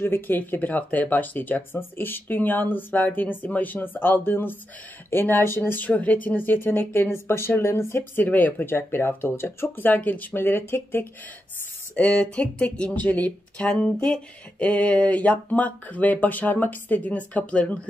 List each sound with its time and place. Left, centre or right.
0.0 s speech: left
5.7 s speech: left
11.9 s speech: centre